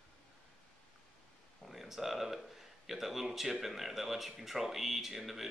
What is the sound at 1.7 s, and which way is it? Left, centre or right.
Speech, centre.